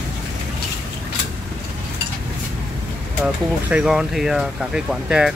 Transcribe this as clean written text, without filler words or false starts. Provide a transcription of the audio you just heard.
Ở khu vực Sài Gòn thì các cái quán chè.